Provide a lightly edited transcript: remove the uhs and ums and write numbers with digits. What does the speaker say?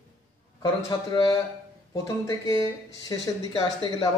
কারণ ছাত্ররা প্রথম থেকে শেষের দিকে আসতে গেলে আবার।